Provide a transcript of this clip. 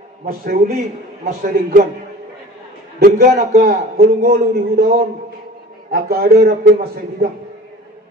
Mansai uli, mansai denggan. Denggan angka ngolungolu di huta on, angka adaran pe mansai bidang.